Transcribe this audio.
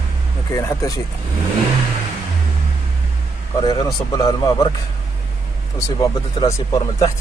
ما كاين حتى شيء، قاري غير نصب لها الماء برك و c'est bon. بدلت لها support من تحت.